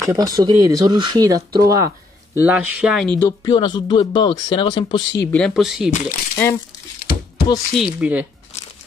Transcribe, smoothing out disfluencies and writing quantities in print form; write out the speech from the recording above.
Ci posso credere, sono riuscito a trovare la shiny doppiona su due box. È una cosa impossibile, è impossibile, è impossibile.